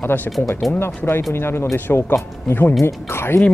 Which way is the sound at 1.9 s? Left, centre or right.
Left.